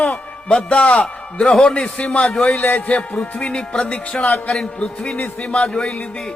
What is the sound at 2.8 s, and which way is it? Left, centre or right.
A man's voice, left.